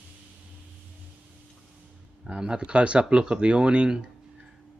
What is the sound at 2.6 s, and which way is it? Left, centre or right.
Speech, right.